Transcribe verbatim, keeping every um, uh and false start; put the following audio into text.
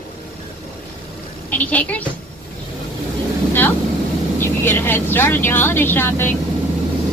Any takers? No? You can get a head start on your holiday shopping.